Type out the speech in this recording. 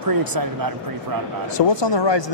Pretty excited about it and pretty proud about it. So what's on the horizon?